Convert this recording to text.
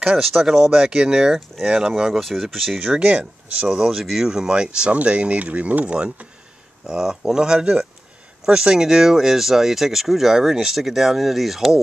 Kind of stuck it all back in there, and I'm going to go through the procedure again. So those of you who might someday need to remove one will know how to do it. First thing you do is you take a screwdriver and you stick it down into these holes.